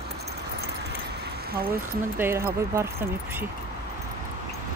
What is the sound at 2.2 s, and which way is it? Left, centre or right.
Speech, centre.